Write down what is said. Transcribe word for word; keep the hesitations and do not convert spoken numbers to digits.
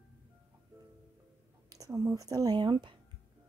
So I'll move the lamp.